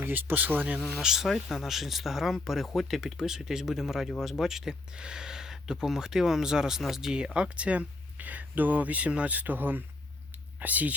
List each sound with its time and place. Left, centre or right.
0.0 s speech: right
0.8 s speech: centre; by 10.9 s right